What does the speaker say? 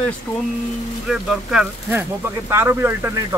ଷ୍ଟୋନରେ ଦରକାର, ମୋ ପାଖେ ତାର ବି ଅଲ୍ଟରନେଟ୍।